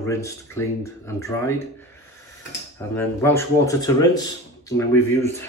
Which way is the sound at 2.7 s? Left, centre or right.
Centre.